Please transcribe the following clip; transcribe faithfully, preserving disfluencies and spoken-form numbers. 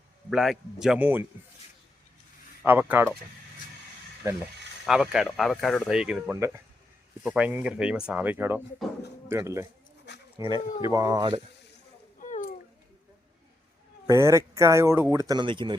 Black jamun avocado ഇതല്ലേ, avocado അവക്കാഡോയുടെ തൈയൊക്കെ നിൽപ്പുണ്ട്. ഇപ്പോൾ ഭയങ്കര ഫേമസ് അവക്കാഡോ. ഇത് കണ്ടില്ലേ, ഇങ്ങനെ ഒരുപാട് പേരക്കായോട് കൂടി തന്നെ നിൽക്കുന്ന.